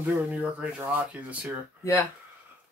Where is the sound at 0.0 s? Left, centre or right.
Right.